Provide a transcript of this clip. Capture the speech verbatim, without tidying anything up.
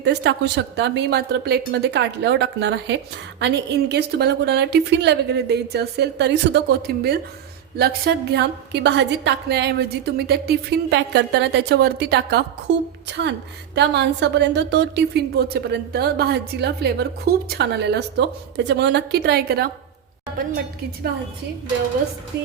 इथेच टाकू शकता. मी मात्र प्लेटमध्ये काढल्यावर टाकणार आहे. आणि इन केस तुम्हाला कोणाला टिफिनला वगैरे द्यायचं असेल तरीसुद्धा कोथिंबीर लक्षात घ्या की भाजीत टाकण्याऐवजी तुम्ही त्या टिफिन पॅक करताना त्याच्यावरती टाका. खूप छान त्या माणसापर्यंत तो टिफिन पोचेपर्यंत भाजीला फ्लेवर खूप छान आलेला असतो. त्याच्यामुळे नक्की ट्राय करा. आपण मटकीची भाजी व्यवस्थित.